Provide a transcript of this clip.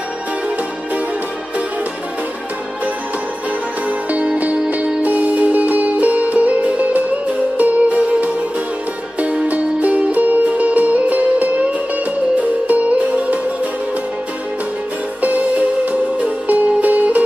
(no speech)